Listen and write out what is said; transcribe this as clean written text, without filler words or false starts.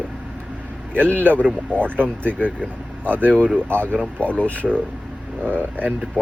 എല്ലാവരും ഓട്ടം തികയ്ക്കണം. അതേ ഒരു ആഗ്രഹം പൗലോസ് എൻഡ്.